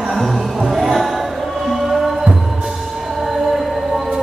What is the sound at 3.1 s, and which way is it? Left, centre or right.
Music, centre.